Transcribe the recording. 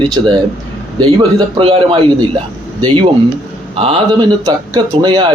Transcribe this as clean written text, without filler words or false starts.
ജനിച്ചത് ദൈവഹിതപ്രകാരമായിരുന്നില്ല. ദൈവം ആദമിന് തക്ക തുണയായി.